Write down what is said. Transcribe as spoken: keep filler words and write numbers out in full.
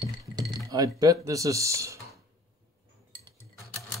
I bet this is.